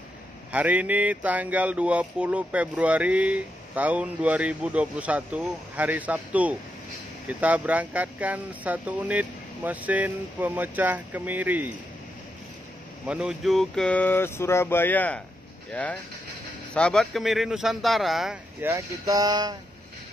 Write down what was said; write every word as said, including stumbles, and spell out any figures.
Hari ini tanggal dua puluh Februari tahun dua ribu dua puluh satu, hari Sabtu. Kita berangkatkan satu unit mesin pemecah kemiri menuju ke Surabaya ya. Sahabat Kemiri Nusantara ya, kita